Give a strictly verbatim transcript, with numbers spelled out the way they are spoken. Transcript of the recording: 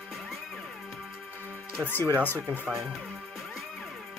Let's see what else we can find.